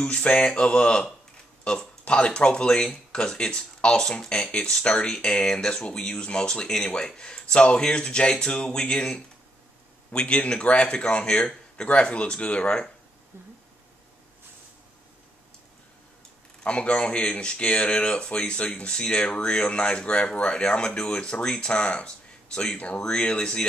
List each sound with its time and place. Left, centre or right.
0.0 s speech: left
16.6 s speech: left